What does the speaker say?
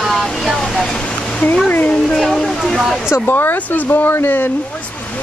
Hey, Randall. So Boris was born in?